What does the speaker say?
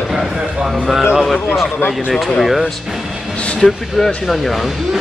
Man, this is where you need to rehearse. Stupid rehearsing on your own.